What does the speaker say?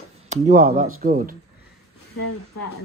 You are, that's good. Feel better.